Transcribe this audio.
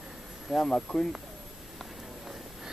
Ja, maar Koen.